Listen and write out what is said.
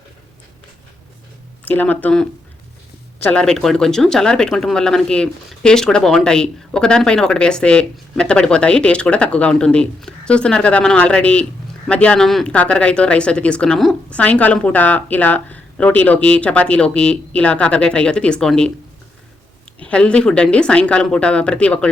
ఇలా మొత్తం చల్లారి పెట్టుకోండి. కొంచెం చల్లారి పెట్టుకోవటం వల్ల మనకి టేస్ట్ కూడా బాగుంటాయి. ఒకదానిపైన ఒకటి వేస్తే మెత్తబడిపోతాయి, టేస్ట్ కూడా తక్కువగా ఉంటుంది. చూస్తున్నారు కదా, మనం ఆల్రెడీ మధ్యాహ్నం కాకరకాయతో రైస్ అయితే తీసుకున్నాము. సాయంకాలం పూట ఇలా రోటీలోకి, చపాతీలోకి ఇలా కాకరకాయ ఫ్రై అయితే తీసుకోండి. హెల్తీ ఫుడ్ అండి. సాయంకాలం పూట ప్రతి ఒక్కళ్ళు.